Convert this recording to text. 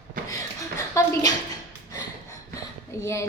Ang bigat. Ayan.